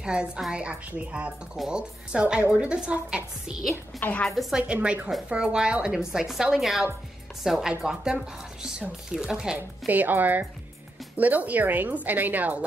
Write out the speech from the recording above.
Because I actually have a cold. So I ordered this off Etsy. I had this like in my cart for a while and it was like selling out. So I got them. Oh, they're so cute. Okay, they are little earrings, and I know,